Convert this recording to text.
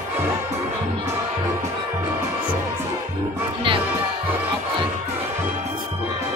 No, the all black.